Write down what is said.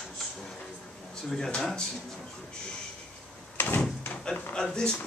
So we get that. At this